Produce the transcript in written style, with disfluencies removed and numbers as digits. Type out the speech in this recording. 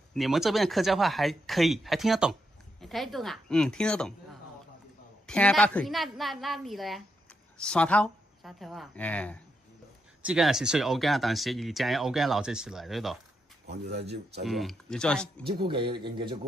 你们这边的客家话还可以，还听得懂。听得懂啊？嗯，听得懂。听得可以。你哪里来啊？山头。山头啊。哎，这个是属于乌囝，但是伊正乌囝留这是来的。嗯，你这。这个给这个。